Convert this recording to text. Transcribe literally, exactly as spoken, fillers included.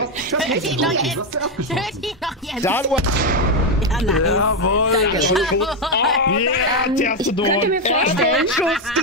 Töt ihn doch jetzt! Töt ihn doch jetzt! Dalu. Ja, nice. Jawohl. Ja, der erste Ich könnte mir vorstellen,